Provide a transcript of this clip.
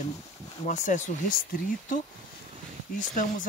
Um acesso restrito e estamos